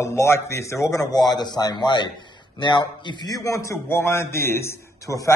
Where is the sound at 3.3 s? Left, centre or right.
Left.